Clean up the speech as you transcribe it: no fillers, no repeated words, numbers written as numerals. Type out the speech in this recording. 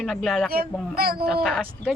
Naglalaki pong tataas.